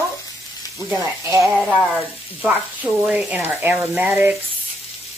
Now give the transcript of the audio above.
We're going to add our bok choy and our aromatics.